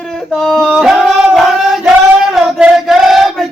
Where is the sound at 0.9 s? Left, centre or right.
Centre.